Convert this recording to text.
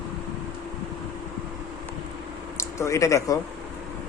তো এটা দেখো।